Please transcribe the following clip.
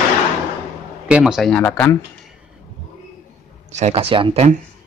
Oke, mau saya nyalakan. Saya kasih anten.